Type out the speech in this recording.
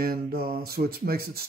And so it makes it